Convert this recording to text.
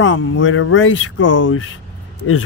From where the race goes is